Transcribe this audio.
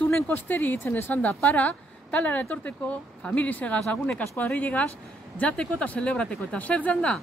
Tunen kosteri hitzen esan da para, talara etorteko, familizegaz, lagunekaz, kuadrillegaz, jateko eta zelebrateko. Eta zer jan da?